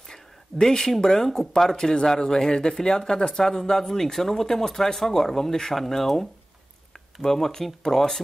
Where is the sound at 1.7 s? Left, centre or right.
Centre.